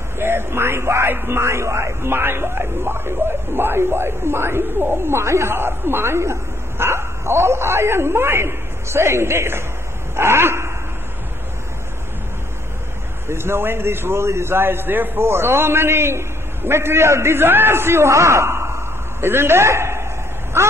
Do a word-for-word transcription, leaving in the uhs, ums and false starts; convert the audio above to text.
Yes, my wife, my wife, my wife, my wife, my wife, my home, my heart, my, huh? All I and mine, saying this. Huh? There's no end to these worldly desires, therefore. So many material desires you have, isn't it?